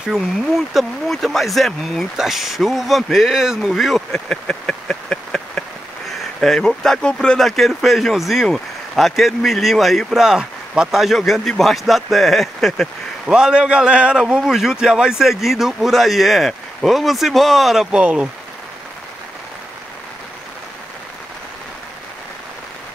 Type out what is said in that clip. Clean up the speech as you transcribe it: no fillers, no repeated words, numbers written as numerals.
Muita, muita, mas é muita chuva mesmo, viu? É, vamos estar comprando aquele feijãozinho, aquele milhinho aí pra tá jogando debaixo da terra. Valeu, galera, vamos junto, já vai seguindo por aí, é. Vamos embora, Paulo.